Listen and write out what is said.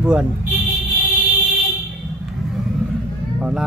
Vườn. Đó là.